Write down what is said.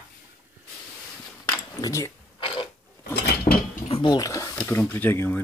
Где болт, которым притягиваем?